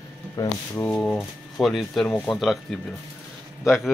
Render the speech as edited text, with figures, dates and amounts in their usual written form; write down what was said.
Pentru folie termocontractibilă. Dacă